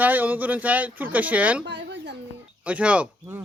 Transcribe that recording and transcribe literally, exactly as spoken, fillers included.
অমুক করুন চাই চুলকাইছেন ওইসব।